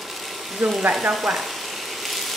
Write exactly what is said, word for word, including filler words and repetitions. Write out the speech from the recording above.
Dùng loại rau quả.